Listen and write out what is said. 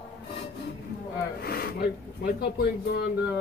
My coupling's on the